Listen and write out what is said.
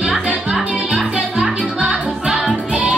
Лиця зубків, лиця зубків, два уся.